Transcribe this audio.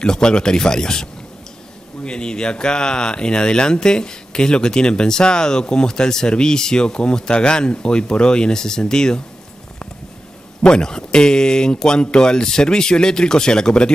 Los cuadros tarifarios. Muy bien, y de acá en adelante, ¿qué es lo que tienen pensado? ¿Cómo está el servicio? ¿Cómo está GAN hoy por hoy en ese sentido? Bueno, en cuanto al servicio eléctrico, o sea, la cooperativa